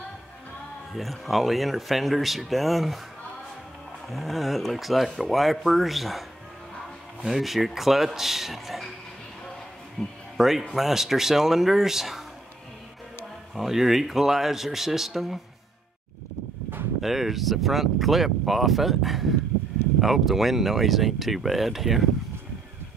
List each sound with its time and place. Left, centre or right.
0.9 s speech: centre
4.1 s speech: centre
7.2 s speech: centre
10.0 s speech: centre
10.3 s speech: centre
13.6 s speech: centre
17.0 s speech: centre